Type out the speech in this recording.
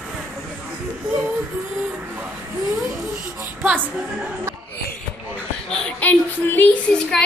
Pause. And please subscribe.